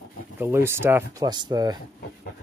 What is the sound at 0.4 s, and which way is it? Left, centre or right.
Speech, centre.